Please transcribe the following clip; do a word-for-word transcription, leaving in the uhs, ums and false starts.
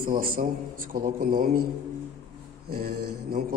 Instalação, você coloca o nome, é, não.